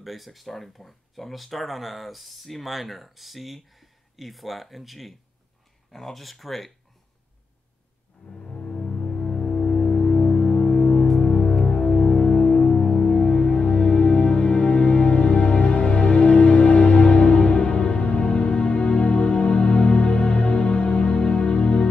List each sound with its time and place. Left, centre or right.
0.0 s speech: centre
5.9 s speech: centre
8.3 s music: left
9.2 s music: left